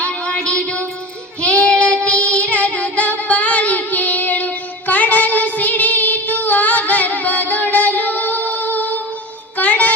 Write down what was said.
ಮಾಡಿಡು ಹೇಳತೀರದು ದಬ್ಬಾಳಿ ಕೇಳು. ಕಡಲು ಸಿಡಿಯಿತು ಆ ಗರ್ಭದೊಡಲು. ಕಡಲು.